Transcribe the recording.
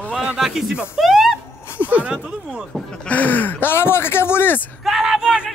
Vou andar aqui em cima. Parando todo mundo. Cala a boca que é polícia! Cala a boca!